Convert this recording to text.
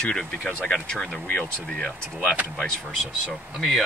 Because I got to turn the wheel to the left and vice versa. So let me